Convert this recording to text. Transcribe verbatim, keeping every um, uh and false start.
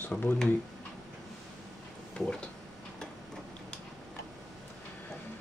Свободный порт.